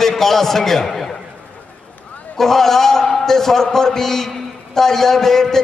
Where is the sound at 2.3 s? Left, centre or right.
Centre.